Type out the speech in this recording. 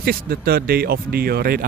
This is the third day of the Red.